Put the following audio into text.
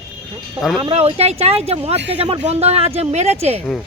তো আমরা ওইটাই চাই যে মদ যে যেমন বন্ধ হয়, আর যে মেরেছে।